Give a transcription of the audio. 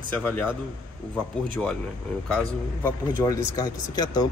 Ser avaliado o vapor de óleo, né? No caso, o vapor de óleo desse carro aqui, isso aqui é a tampa.